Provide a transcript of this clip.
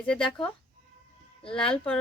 এই যে দেখো লাল।